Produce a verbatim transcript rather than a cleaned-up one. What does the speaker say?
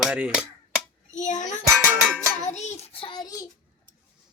மாதிரி. எனக்கு சரி சரி.